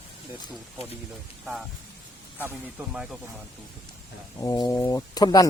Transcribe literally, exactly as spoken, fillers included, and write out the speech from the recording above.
เด็ดตูดพอดีเลย ถ้าถ้าไม่มีต้นไม้ก็ประมาณตูดขนาด โอ้ทนด้าน